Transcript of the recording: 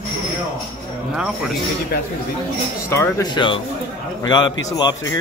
Now for the star of the show. I got a piece of lobster here.